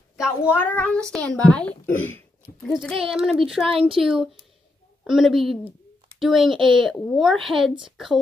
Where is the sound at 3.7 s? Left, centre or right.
Right.